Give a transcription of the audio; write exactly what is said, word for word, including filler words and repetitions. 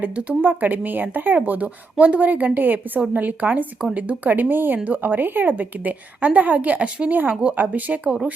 ತುಂಬಾ ಕಡಿಮೆ ಅಂತ ಹೇಳ್ಬೋದು. ಒಂದೂವರೆ ಗಂಟೆಯ ಎಪಿಸೋಡ್ನಲ್ಲಿ ಕಾಣಿಸಿಕೊಂಡಿದ್ದು ಕಡಿಮೆ ಎಂದು ಅವರೇ ಹೇಳಬೇಕಿದೆ. ಅಂದ ಹಾಗೆ ಅಶ್ವಿನಿ ಹಾಗೂ ಅಭಿಷೇಕ್ ಅವರು.